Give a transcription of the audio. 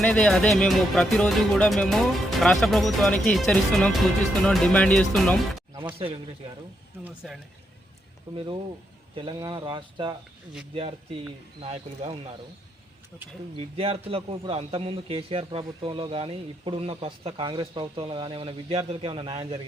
అనేది అదే మేము ప్రతిరోజు కూడా మేము రాష్ట్ర ప్రభుత్వానికి హెచ్చరిస్తున్నాం, సూచిస్తున్నాం, డిమాండ్ చేస్తున్నాం. నమస్తే వెంకటేష్ గారు. నమస్తే అండి. ఇప్పుడు మీరు తెలంగాణ రాష్ట్ర విద్యార్థి నాయకులుగా ఉన్నారు. విద్యార్థులకు ఇప్పుడు అంతకుముందు కేసీఆర్ ప్రభుత్వంలో కానీ, ఇప్పుడున్న ప్రస్తుత కాంగ్రెస్ ప్రభుత్వంలో కానీ ఏమైనా విద్యార్థులకు ఏమైనా న్యాయం జరిగింది?